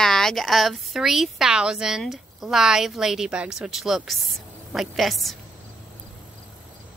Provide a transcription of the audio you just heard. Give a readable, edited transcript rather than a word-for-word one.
Bag of 3,000 live ladybugs, which looks like this.